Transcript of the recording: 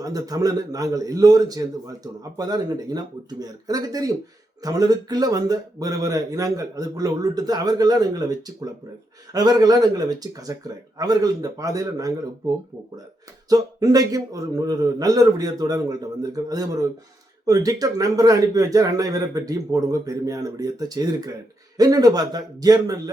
அந்த தமிழனை நாங்கள் எல்லோரும் சேர்ந்து வாழ்த்தணும். அப்பதான் எங்களுடைய இனம் ஒற்றுமையா இருக்கு. எனக்கு தெரியும், தமிழருக்குள்ள வந்த வேறு வேறு இனங்கள் அதுக்குள்ள உள்ளிட்டு அவர்கள்லாம் எங்களை வச்சு குழப்புறார்கள், அவர்கள்லாம் எங்களை வச்சு கசக்கிறார்கள். அவர்கள் இந்த பாதையில நாங்கள் எப்பவும் போகக்கூடாது. ஸோ இன்றைக்கும் ஒரு ஒரு நல்ல ஒரு விடயத்தோட உங்கள்கிட்ட வந்திருக்கேன். அதே ஒரு ஒரு டிக்டாக் நம்பரை அனுப்பி வச்சார், அண்ணா இவரை பற்றியும் போடுங்க, பெருமையான விடயத்தை செய்திருக்கிறார். என்னென்னு பார்த்தா ஜெர்மனில்.